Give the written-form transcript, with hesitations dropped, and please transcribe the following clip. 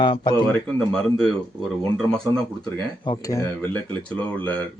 இப்போ வரைக்கும் இந்த மருந்து ஒரு 1.5 மாசம் தான் கொடுத்துருக்கேன். ஓகே. வெள்ளை கழிச்சலோ இல்லை.